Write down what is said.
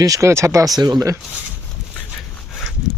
বিশেষ করে ছাতা আছে বলে।